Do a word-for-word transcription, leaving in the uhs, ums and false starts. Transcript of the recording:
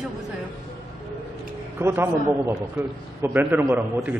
드셔보세요. 그것도 한번 먹어봐봐. 그, 그 만드는 거랑 어떻게.